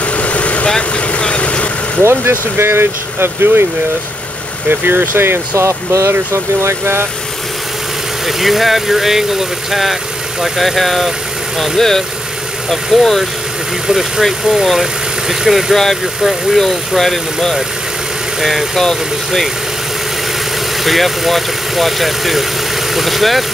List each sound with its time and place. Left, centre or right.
0.0 s vehicle: left
2.0 s speech: right
4.6 s speech: right
6.6 s speech: right
8.3 s speech: centre
13.8 s speech: centre
14.2 s speech: centre
15.7 s speech: centre
18.8 s speech: centre
20.8 s speech: centre